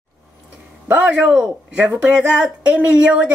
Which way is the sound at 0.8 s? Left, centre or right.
Centre.